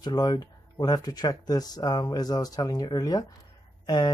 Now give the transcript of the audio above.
To load. We'll have to track this as I was telling you earlier. And